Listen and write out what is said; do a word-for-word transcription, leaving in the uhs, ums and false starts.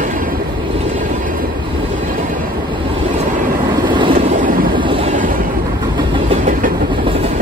(no speech)